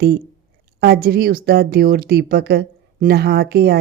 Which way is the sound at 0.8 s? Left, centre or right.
Right.